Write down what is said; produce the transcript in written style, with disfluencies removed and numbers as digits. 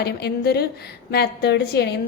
എന്തൊരു മെത്തേഡ് ചെയ്യണം.